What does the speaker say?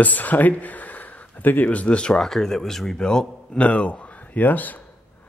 This side, I think it was this rocker that was rebuilt. No. Yes?